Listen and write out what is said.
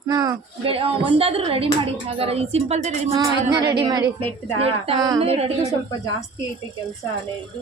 ಒಂದಾದ್ರೂ ready ಮಾಡಿ ಹಾಗಾದ್ರೆ, ಈ ಸಿಂಪಲ್ ರೆಡಿ ಮಾಡಿ. ಇದನ್ನ ರೆಡಿ ಮಾಡಿ. ನೆಟ್ದ? ನೆಟ್ದು ಸ್ವಲ್ಪ ಜಾಸ್ತಿ ಐತೆ ಕೆಲಸ ಇದು.